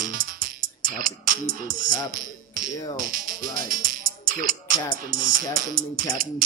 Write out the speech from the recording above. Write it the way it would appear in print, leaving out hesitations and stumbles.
Happy people, cop, kill, like, quit capping and capping and capping.